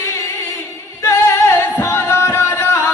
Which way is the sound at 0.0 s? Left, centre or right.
Left.